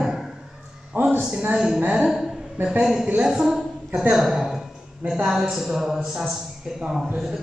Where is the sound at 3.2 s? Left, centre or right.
Centre.